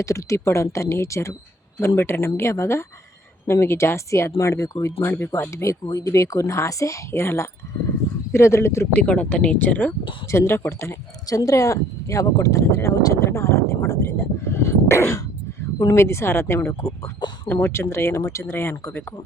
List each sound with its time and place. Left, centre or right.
0.0 s speech: left
8.9 s speech: centre
10.3 s speech: left
11.3 s speech: left